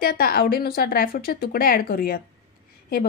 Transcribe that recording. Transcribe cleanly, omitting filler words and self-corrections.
ते आता आवडीनुसार ड्रायफ्रूटचे तुकडे ॲड करूयात. हे.